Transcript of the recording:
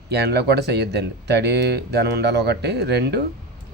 ఎండలో కూడా చేయొద్దండి. తడి దాని ఉండాలి ఒకటి, రెండు.